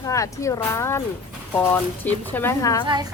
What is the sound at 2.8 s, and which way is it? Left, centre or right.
Speech, centre.